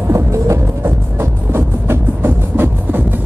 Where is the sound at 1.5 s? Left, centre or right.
Right.